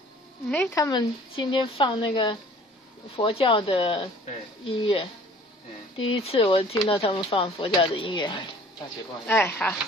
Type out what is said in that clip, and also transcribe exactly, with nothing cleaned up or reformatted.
哎，他们今天放那个佛教的音乐，第一次我听到他们放佛教的音乐。大姐不好意思。哎，好。